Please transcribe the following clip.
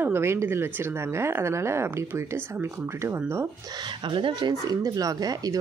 அவங்க வேண்டுதல் வச்சுருந்தாங்க. அதனால் அப்படியே போயிட்டு சாமி கும்பிட்டுட்டு வந்தோம். அவ்வளோதான் ஃப்ரெண்ட்ஸ், இந்த விலாகை.